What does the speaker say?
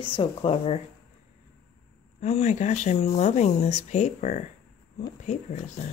So clever. Oh my gosh, I'm loving this paper. What paper is that?